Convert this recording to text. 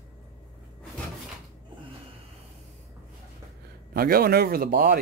Now going over the body.